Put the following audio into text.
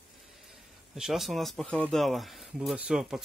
А сейчас у нас похолодало. Было все под